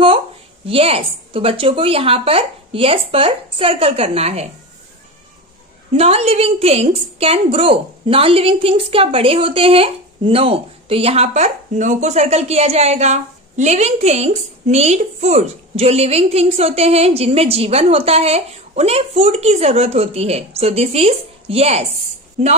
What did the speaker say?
हो? यस। तो बच्चों को यहाँ पर यस पर सर्कल करना है। Non living things can grow. Non living things क्या बड़े होते हैं? नो। तो यहाँ पर नो को सर्कल किया जाएगा। Living things need food. जो लिविंग थिंग्स होते हैं जिनमें जीवन होता है उन्हें फूड की जरूरत होती है। So this is yes.